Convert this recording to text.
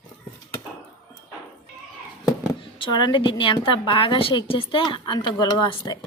చూడండి, దీన్ని ఎంత బాగా షేక్ చేస్తే అంత గులగా వస్తాయి.